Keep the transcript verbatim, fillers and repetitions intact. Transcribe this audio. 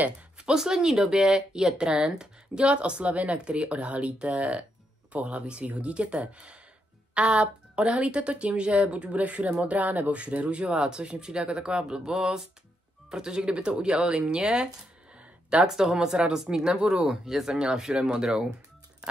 V poslední době je trend dělat oslavy, na který odhalíte pohlaví svého dítěte. A odhalíte to tím, že buď bude všude modrá, nebo všude růžová, což mi přijde jako taková blbost, protože kdyby to udělali mně, tak z toho moc radost mít nebudu, že jsem měla všude modrou.